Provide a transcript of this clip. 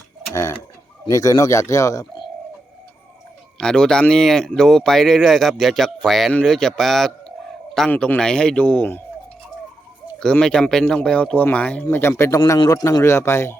นี่คือนกอยากเที่ยวครับ ดูตามนี้ดูไปเรื่อยๆครับ เดี๋ยวจะแขวนหรือจะไป ตั้งตรงไหนให้ดู คือไม่จำเป็นต้องไปเอาตัวหมาย ไม่จำเป็นต้องนั่งรถนั่งเรือไป